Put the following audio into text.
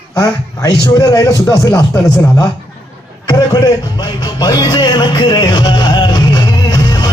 हा, ऐश्वर्या रायला सुद्धा असं लाजता नसेल आला. खरे खरे. पाहिजे नखरे.